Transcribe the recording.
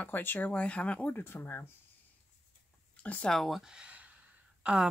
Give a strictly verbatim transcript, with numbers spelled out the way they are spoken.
Not quite sure why I haven't ordered from her. So, um,